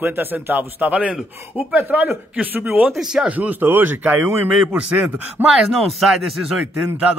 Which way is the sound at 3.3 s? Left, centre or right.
Right.